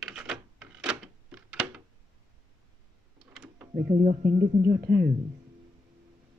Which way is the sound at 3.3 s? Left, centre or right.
Centre.